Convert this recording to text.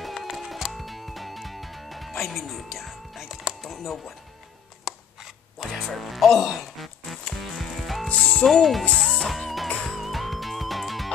My menu down. I don't know what. Whatever. Oh, so suck.